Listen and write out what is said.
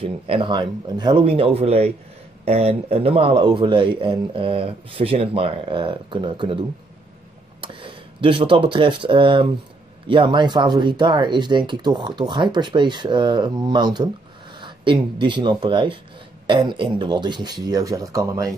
In Anaheim een Halloween overlay en een normale overlay en verzin het maar kunnen doen. Dus wat dat betreft, ja, mijn favoriet daar is denk ik toch Hyperspace Mountain in Disneyland Parijs. En in de Walt Disney Studios, ja, dat kan er maar één.